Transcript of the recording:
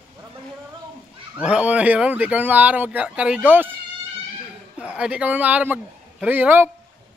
Wala mo na hiram, di ka man maaram magkarigos. Ay, di ka man maaram magrirop.